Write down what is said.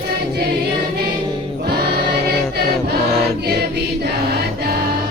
Jaya He Bharat Bhagya Vidhata.